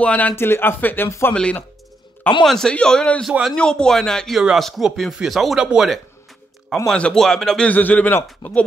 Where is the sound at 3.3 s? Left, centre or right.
Centre.